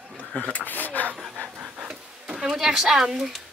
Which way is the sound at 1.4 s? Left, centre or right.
Right.